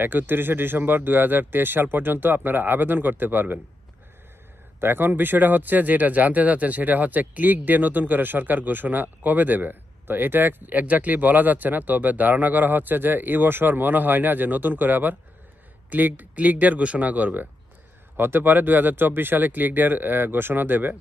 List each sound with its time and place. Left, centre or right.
0.0 s speech: right
4.7 s speech: right